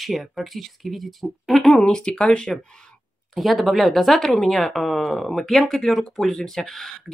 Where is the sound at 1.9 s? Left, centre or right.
Centre.